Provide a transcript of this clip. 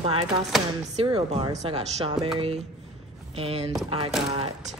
But I got some cereal bars. So I got strawberry and I got